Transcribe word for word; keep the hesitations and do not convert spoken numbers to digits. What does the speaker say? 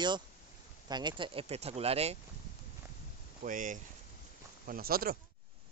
Tan espectaculares, pues con nosotros.